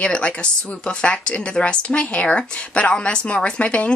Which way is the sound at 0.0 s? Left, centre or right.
Left.